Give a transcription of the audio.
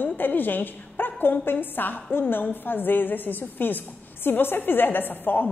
Inteligente para compensar o não fazer exercício físico. Se você fizer dessa forma,